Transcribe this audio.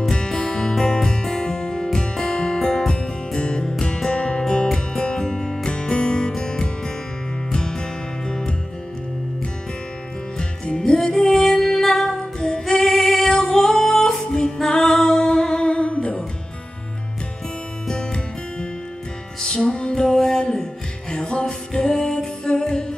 Det er nu dit navn, der vil råbe mit navn, dog. Som du alle har roftet før.